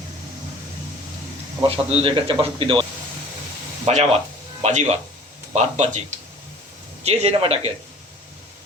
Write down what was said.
আবার সাথে যদি একটা চাপা শুটকি দেওয়া, ভাজা ভাত, বাজি ভাত, ভাত বাজি, যে যে নামে ডাকে আর কি।